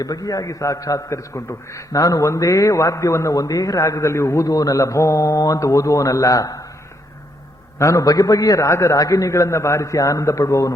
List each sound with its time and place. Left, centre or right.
0.0 s a man's voice: left
7.8 s a man's voice: left